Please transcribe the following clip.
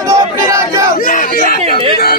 దోపిడీ రాజ్యం.